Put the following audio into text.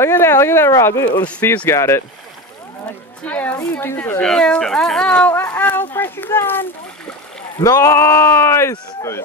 Look at that, look at that rock. Look at, Steve's got it. Look at you. Uh-oh, uh-oh, pressure's on. Nice!